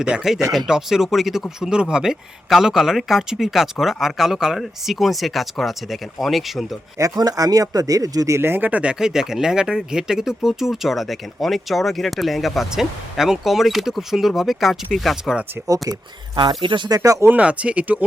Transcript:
দেখাই, দেখেন টপসের উপরে কিন্তু খুব সুন্দরভাবে কালো কালারের কারচুপির কাজ করা আর কালো কালার সিকোয়েন্সের কাজ করা আছে, দেখেন অনেক সুন্দর। এখন আমি আপনাদের যদি লেহেঙ্গাটা দেখাই, দেখেন লেহেঙ্গাটার ঘেরটা কিন্তু প্রচুর চড়া, দেখেন অনেক চড়া ঘের একটা লেহেঙ্গা পাচ্ছেন এবং কোমরে কিন্তু খুব সুন্দরভাবে কারচুপির কাজ করা আছে। ওকে, আর এটার সাথে একটা ওড়না আছে, একটু।